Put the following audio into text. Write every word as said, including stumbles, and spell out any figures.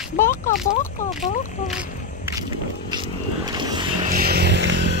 Baka, baka, baka.